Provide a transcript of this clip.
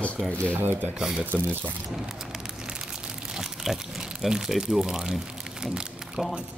This card, yeah, I like that card. That's a nice one. And say dual line.